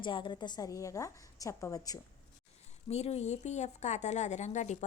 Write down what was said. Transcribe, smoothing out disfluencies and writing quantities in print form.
జాగ్రత్త చర్యగా చెప్పవచ్చు. మీరు ఈపీఎఫ్ ఖాతాలో అదనంగా.